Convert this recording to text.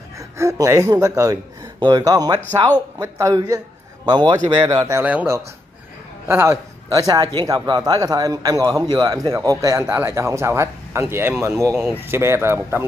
Nghĩ không tới cười. Người có 1m6, 1m4 chứ mà mua CBR trèo lên không được. Đó thôi, ở xa chuyển cọc rồi tới cái thôi em ngồi không vừa, em xin cọc ok anh trả lại cho không sao hết. Anh chị em mình mua con CBR 100.